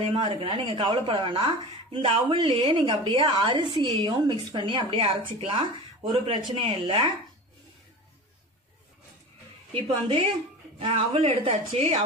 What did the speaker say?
இருக்குன்னா நீங்கள் கவலைப்பட வேணாம். இந்த அவல்லையே நீங்கள் அப்படியே அரிசியையும் மிக்ஸ் பண்ணி அப்படியே அரைச்சிக்கலாம், ஒரு பிரச்சனையும் இல்லை. இப்போ வந்து அவல் எடுத்தாச்சு.